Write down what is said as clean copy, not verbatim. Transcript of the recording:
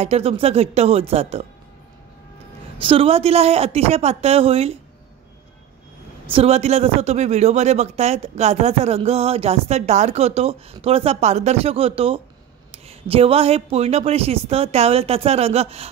Batter तुमचं घट्ट होत जातं. सुरुवातीला हे अतिशय पातळ होईल. सुरुवातीला जसं तुम्ही व्हिडिओमध्ये बघतायत, गाजराचा रंग हा जास्त डार्क होतो, थोडासा पारदर्शक होतो. जेव्हा हे पूर्णपणे शिजतं त्यावेळेला त्याचा रंग